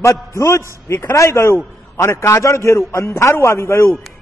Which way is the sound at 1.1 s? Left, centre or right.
Left.